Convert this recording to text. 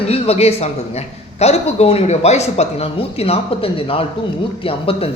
நெல் வகையை சார்ந்ததுங்க. கருப்பு கவுனியுடைய வயசு பார்த்தீங்கன்னா 145 நாள் டு 155.